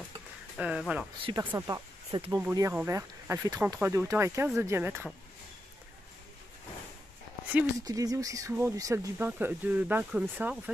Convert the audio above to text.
Voilà, super sympa cette bonbonnière en verre. Elle fait 33 de hauteur et 15 de diamètre. Si vous utilisez aussi souvent du sel de bain comme ça, en fait,